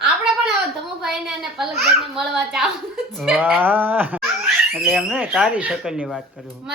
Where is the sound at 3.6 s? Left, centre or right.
Centre.